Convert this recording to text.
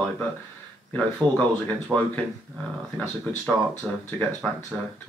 But you know, 4 goals against Woking, I think that's a good start to get us back to